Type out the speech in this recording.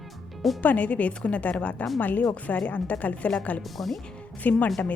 ఉప్పు అనేది వేసుకున్న తర్వాత మళ్ళీ ఒకసారి అంతా కలిసేలా కలుపుకొని సిమ్ మంట మీద.